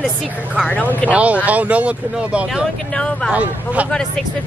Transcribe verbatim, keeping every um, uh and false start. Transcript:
A secret car. No one can know about it. Oh, oh, no one can know about that. No one can know about oh, it. But we've got a six fifty.